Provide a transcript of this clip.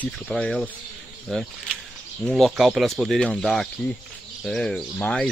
Para elas, né? Um local para elas poderem andar aqui, né? Mais.